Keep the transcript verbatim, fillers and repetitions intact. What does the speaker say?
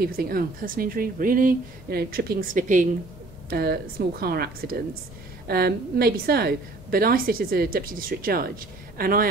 People think, oh, personal injury, really? You know, tripping, slipping, uh, small car accidents. Um, maybe so, but I sit as a deputy district judge and I